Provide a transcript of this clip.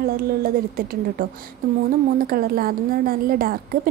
കളറിലുള്ളത് എടുത്തിട്ടുണ്ട് കേട്ടോ. ഇത് മൂന്നും മൂന്ന് കളറിൽ, അതൊന്ന് നല്ല ഡാർക്ക്.